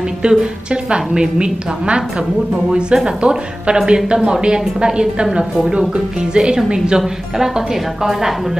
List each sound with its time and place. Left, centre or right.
0.2 s a woman's voice: right